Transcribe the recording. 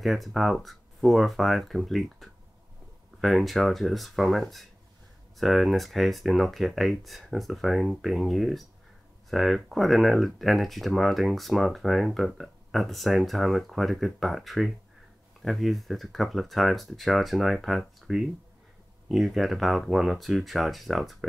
Get about 4 or 5 complete phone chargers from it. So in this case, the Nokia 8 is the phone being used. So quite an energy demanding smartphone, but at the same time with quite a good battery. I've used it a couple of times to charge an iPad 3. You get about 1 or 2 charges out of it.